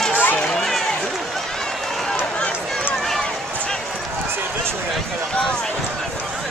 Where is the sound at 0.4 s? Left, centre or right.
Centre.